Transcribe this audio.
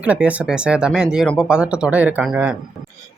பேச பேச தமயந்தி ரொம்ப பதட்டத்தோடு இருக்காங்க.